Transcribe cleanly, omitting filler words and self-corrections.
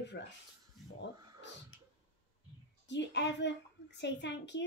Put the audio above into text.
Over us. What? Do you ever say thank you?